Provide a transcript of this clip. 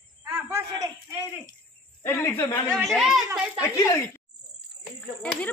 போ சரி. ஏய். ஏய், நில்லு, மேல நில்லு. ஏய், கீழ இறங்கு.